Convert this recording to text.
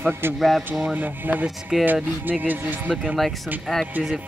Fucking rap on another scale. These niggas is looking like some actors. If